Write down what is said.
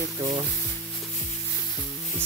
Ito.